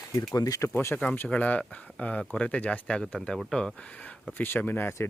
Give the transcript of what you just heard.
ಇದಕ್ಕೊಂದಿಷ್ಟು ಪೋಷಕಾಂಶಗಳ ಕೊರತೆ ಜಾಸ್ತಿ ಆಗುತ್ತೆ ಅಂತ ಹೇಳ್ಬಿಟ್ಟು fish amino acid.